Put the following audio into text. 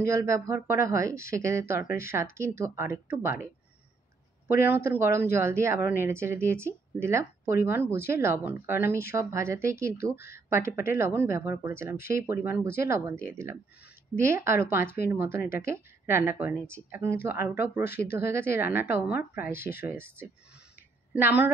জল ব্যবহার করা হয় সেক্ষেত্রে তরকারির স্বাদ কিন্তু আরেকটু বাড়ে। পরিমাণ মতন গরম জল দিয়ে আবারও নেড়ে চেড়ে দিয়েছি। দিলাম পরিমাণ বুঝে লবণ, কারণ আমি সব ভাজাতেই কিন্তু পাটে পাটে লবণ ব্যবহার করেছিলাম, সেই পরিমাণ বুঝে লবণ দিয়ে দিলাম। দিয়ে আরও 5 মিনিট মতন এটাকে রান্না করে নিয়েছি। এখন কিন্তু আলুটাও পুরো সিদ্ধ হয়ে গেছে, এই রান্নাটাও আমার প্রায় শেষ হয়ে এসেছে। নামানোর।